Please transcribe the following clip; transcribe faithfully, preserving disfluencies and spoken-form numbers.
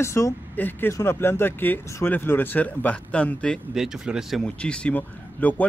Eso es que es una planta que suele florecer bastante, de hecho florece muchísimo, lo cual